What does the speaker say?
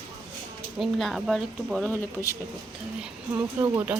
এগুলো আবার একটু বড় হলে পরিষ্কার করতে হবে। মুখেও গোটা।